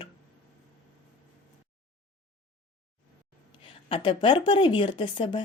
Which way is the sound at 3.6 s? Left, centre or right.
Centre.